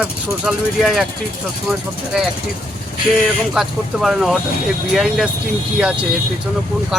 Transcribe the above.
Social মিডিয়ায় active, সবসময় সব জায়গায় অ্যাক্টিভ, সে এরকম কাজ করতে পারে না। হঠাৎ এই behind the screen কী আছে, এর পেছনে কোন কারণ?